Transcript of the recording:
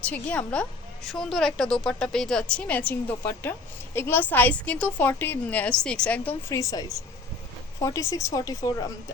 হচ্ছে গিয়ে আমরা সুন্দর একটা দোপাট্টা পেয়ে যাচ্ছি, ম্যাচিং দোপাট্টা। এগুলো সাইজ কিন্তু 46, একদম ফ্রি সাইজ, 46, 44।